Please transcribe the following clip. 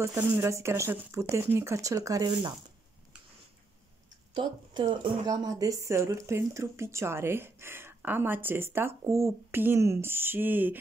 Ăsta nu miroase chiar așa puternic ca cel care îl am. Tot în gama de săruri pentru picioare am acesta cu pin și